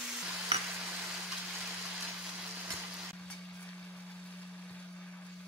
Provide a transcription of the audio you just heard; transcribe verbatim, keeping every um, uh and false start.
(no speech)